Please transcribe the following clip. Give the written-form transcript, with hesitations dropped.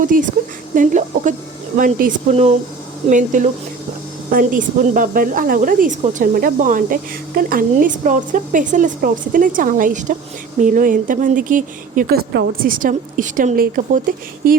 తీసుకుని దాంట్లో ఒక 1 టీ స్పూను మెంతులు, 1 టీ స్పూన్ బొబ్బర్లు అలా కూడా తీసుకోవచ్చు అనమాట. బాగుంటాయి. కానీ అన్ని స్ప్రౌట్స్లో పెసల స్ప్రౌట్స్ అయితే నాకు చాలా ఇష్టం. మీలో ఎంతమందికి ఈ యొక్క స్ప్రౌట్స్ ఇష్టం లేకపోతే ఈ